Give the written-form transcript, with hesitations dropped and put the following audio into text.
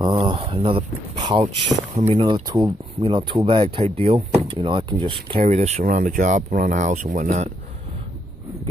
Another pouch, I mean another tool, you know, tool bag type deal. You know, I can just carry this around the job, around the house and whatnot.